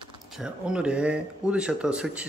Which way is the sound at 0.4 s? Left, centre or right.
Centre.